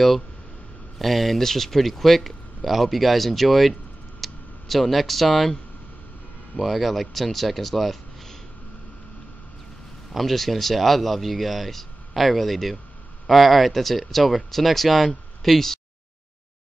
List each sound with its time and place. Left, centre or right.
0.9 s speech: centre
4.2 s a sound: centre
6.6 s speech: centre
10.1 s speech: centre